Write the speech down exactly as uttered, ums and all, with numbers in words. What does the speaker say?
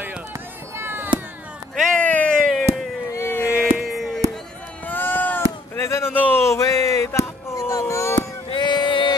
Aí, ó. Ei! Feliz ano novo, eita porra! Ei!